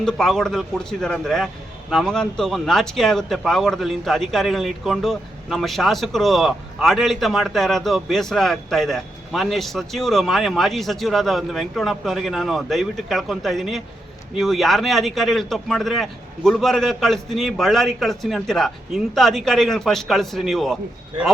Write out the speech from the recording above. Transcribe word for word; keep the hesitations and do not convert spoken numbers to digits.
ಪಾವಗಡದಲ್ಲಿ ಕೂಡಿಸಿದಾರೆ ಅಂದರೆ ನಮಗಂತೂ ಒಂದು ನಾಚಿಕೆ ಆಗುತ್ತೆ. ಪಾವಗಡದಲ್ಲಿ ಇಂಥ ಅಧಿಕಾರಿಗಳನ್ನ ಇಟ್ಕೊಂಡು ನಮ್ಮ ಶಾಸಕರು ಆಡಳಿತ ಮಾಡ್ತಾ ಇರೋದು ಬೇಸರ ಆಗ್ತಾ ಇದೆ. ಮಾನ್ಯ ಸಚಿವರು, ಮಾನ್ಯ ಮಾಜಿ ಸಚಿವರಾದ ಒಂದು ವೆಂಕಟರಮಣಪ್ಪನವರಿಗೆ ನಾನು ದಯವಿಟ್ಟು ಕೇಳ್ಕೊತಾ ಇದ್ದೀನಿ, ನೀವು ಯಾರನ್ನೇ ಅಧಿಕಾರಿಗಳು ತಪ್ಪು ಮಾಡಿದ್ರೆ ಗುಲ್ಬರ್ಗ ಕಳಿಸ್ತೀನಿ, ಬಳ್ಳಾರಿ ಕಳಿಸ್ತೀನಿ ಅಂತೀರಾ. ಇಂಥ ಅಧಿಕಾರಿಗಳನ್ನ ಫಸ್ಟ್ ಕಳಿಸ್ರಿ ನೀವು.